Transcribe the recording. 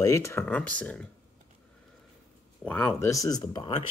Klay Thompson. Wow, this is the box